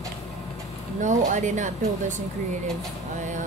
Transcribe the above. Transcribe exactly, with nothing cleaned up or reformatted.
No, I did not build this in creative. I, uh,